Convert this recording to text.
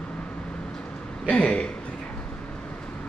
Hey.